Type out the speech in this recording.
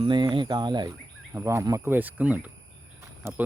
1:15 അപ്പോൾ അമ്മക്ക് വിശക്കുന്നുണ്ട്. അപ്പോൾ.